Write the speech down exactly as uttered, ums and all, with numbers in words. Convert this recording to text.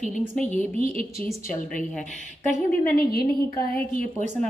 Feelings में ये भी एक चीज़ चल रही है। कहीं भी मैंने ये नहीं कहा है कि ये पर्सन।